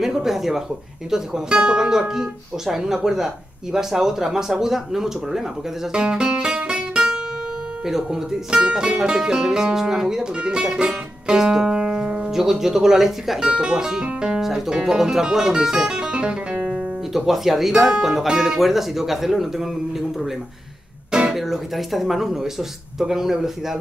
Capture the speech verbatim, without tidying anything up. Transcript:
Primer golpe es hacia abajo. Entonces, cuando estás tocando aquí, o sea, en una cuerda y vas a otra más aguda, no hay mucho problema, porque haces así. Pero como te, si tienes que hacer un arpegio al revés, es una movida porque tienes que hacer esto. Yo, yo toco la eléctrica y yo toco así. O sea, yo toco púa contra púa donde sea. Y toco hacia arriba, cuando cambio de cuerda, si tengo que hacerlo, no tengo ningún problema. Pero los guitarristas de manos no, esos tocan a una velocidad.